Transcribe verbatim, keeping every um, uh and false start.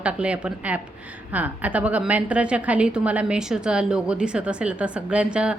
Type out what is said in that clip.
टाकलं आहे आपण ॲप. हां, आता बघा, मॅन्त्राच्या खाली तुम्हाला मेशोचा लोगो दिसत असेल. आता सगळ्यांच्या.